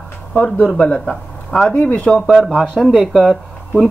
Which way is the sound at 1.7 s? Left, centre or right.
Left.